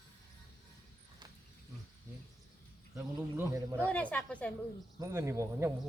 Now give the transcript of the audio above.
แล้วมึงดู มึงดู มื้อในซักไปใส่มื้ออื่น มื้ออื่นนี่บ่ ยังบ่